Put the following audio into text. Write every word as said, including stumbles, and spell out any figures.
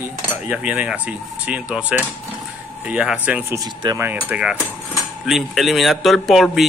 Ellas vienen así, ¿sí? Entonces ellas hacen su sistema en este caso. Lim- eliminar todo el polvillo.